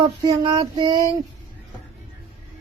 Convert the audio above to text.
Papsi, ang ating.